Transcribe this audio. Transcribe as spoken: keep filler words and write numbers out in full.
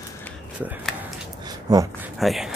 そう。うん、はい。